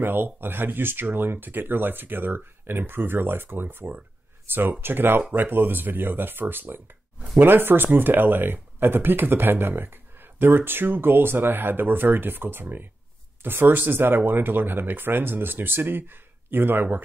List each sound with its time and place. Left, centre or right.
0.0 s speech: right